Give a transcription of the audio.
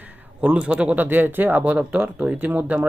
হলুদ সতর্কতা দিয়েছে আবহাওয়া দপ্তর। তো ইতিমধ্যে আমরা